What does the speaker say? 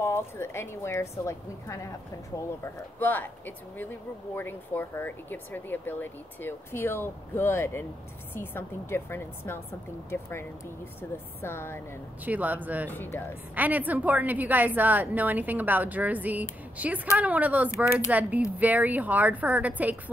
To anywhere, so like we kind of have control over her. But it's really rewarding for her. It gives her the ability to feel good and see something different and smell something different and be used to the sun, and she loves it. She does. And it's important, if you guys know anything about Jersey, she's kind of one of those birds that'd be very hard for her to take